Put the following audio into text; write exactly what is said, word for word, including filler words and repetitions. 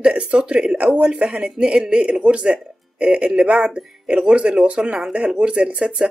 السطر الأول، فهنتنقل للغرزة اللي بعد الغرزة اللي وصلنا عندها، الغرزة السادسة.